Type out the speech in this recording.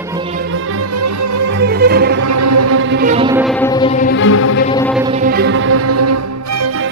(no speech)